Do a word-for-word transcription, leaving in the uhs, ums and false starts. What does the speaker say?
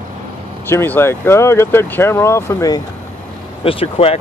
Jimmy's like, oh, get that camera off of me. Mister Quack.